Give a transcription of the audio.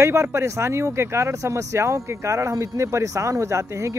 कई बार परेशानियों के कारण, समस्याओं के कारण हम इतने परेशान हो जाते हैं कि